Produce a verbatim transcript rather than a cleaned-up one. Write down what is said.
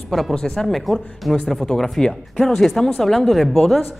Para procesar mejor nuestra fotografía. Claro, si estamos hablando de bodas,